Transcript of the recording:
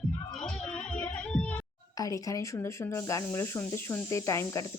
আর এখানে সুন্দর সুন্দর গানগুলো শুনতে শুনতে টাইম কাটাতে।